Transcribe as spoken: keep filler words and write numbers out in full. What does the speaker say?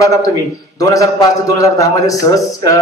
बघा तुम्ही दोन हजार पाच ते दोन हजार दहा मध्ये सहज.